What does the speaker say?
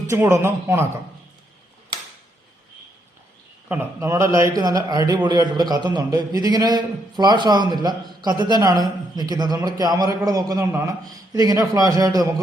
സ്വിച്ചും കൂടെ ഒന്ന് ഓണാക്കാം. കണ്ടോ, നമ്മുടെ ലൈറ്റ് നല്ല അടിപൊളിയായിട്ട് ഇവിടെ കത്തുന്നുണ്ട്. ഇതിങ്ങനെ ഫ്ലാഷ് ആകുന്നില്ല, കത്തി തന്നെയാണ് നിൽക്കുന്നത്. നമ്മുടെ ക്യാമറയിൽ കൂടെ നോക്കുന്നതുകൊണ്ടാണ് ഇതിങ്ങനെ ഫ്ലാഷായിട്ട് നമുക്ക്.